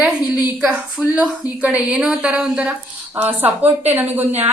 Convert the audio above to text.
ಇಲ್ಲಿ ಫುಲ್ಲು ಈ ಕಡೆ ಏನೋ ತರ ಒಂಥರ ಸಪೋರ್ಟೇ ನಮಗೊಂದು.